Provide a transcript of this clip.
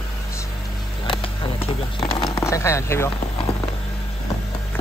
来看一下贴标，先看一下贴标。